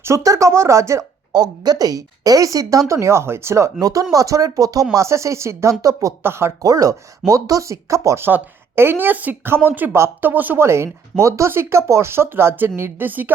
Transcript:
সূত্রের খবর, রাজ্যের অজ্ঞাতেই এই সিদ্ধান্ত নেওয়া হয়েছিল। নতুন বছরের প্রথম মাসে সেই সিদ্ধান্ত প্রত্যাহার করল মধ্যশিক্ষা পর্ষদ। এই নিয়ে শিক্ষামন্ত্রী ব্রাত্য বসু বলেন, মধ্যশিক্ষা পর্ষদ রাজ্যের নির্দেশিকা।